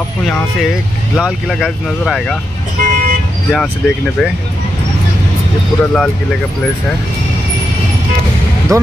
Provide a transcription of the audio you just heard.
आपको यहाँ से लाल किला गाइस नज़र आएगा, यहाँ से देखने पे। ये पूरा लाल किले का प्लेस है। दोनों।